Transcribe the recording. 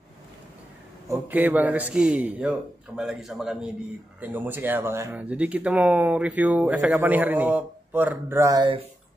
Oke Bang Rizky. Yuk, kembali lagi sama kami di Tenggo Musik ya Bang ya. Nah, jadi kita mau review efek apa nih hari ini? Overdrive.